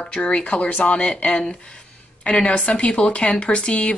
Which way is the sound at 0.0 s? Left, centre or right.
Left.